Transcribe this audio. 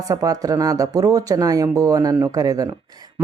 ಪಾತ್ರನಾದ ಪುರೋಚನ ಎಂಬುವನನ್ನು ಕರೆದನು.